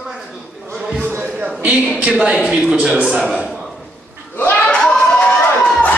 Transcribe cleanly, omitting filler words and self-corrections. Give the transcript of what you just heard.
І кидай квітку через себе.